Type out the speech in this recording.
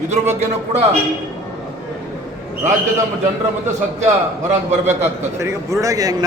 ಇದ್ರ ಬಗ್ಗೆನೂ ಕೂಡ ರಾಜ್ಯದ ಜನರ ಮುಂದೆ ಸತ್ಯ ಹೊರಗೆ ಬರಬೇಕಾಗ್ತದೆ. ಸರ್, ಈಗ ಬುರುಡ ಗ್ಯಾಂಗ್ನ.